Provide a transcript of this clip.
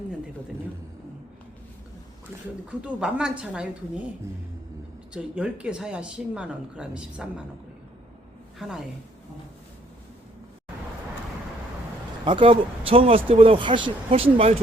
되거든요. 그것도 만만찮아요, 돈이. 저 10개 사야 10만 원, 그다음에 13만 원 그래요. 하나에. 아까 처음 왔을 때보다 훨씬, 훨씬 많이.